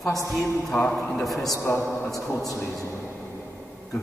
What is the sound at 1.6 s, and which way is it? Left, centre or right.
Speech, left.